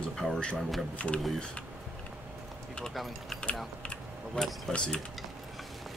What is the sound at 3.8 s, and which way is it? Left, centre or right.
Typing, centre.